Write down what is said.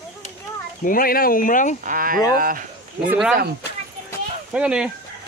Mungmrang ina, mungmrang. Bro. Mungmrang. Mengane.